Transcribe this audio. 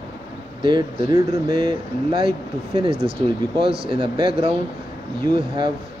That the reader may like to finish the story, because in the background you have.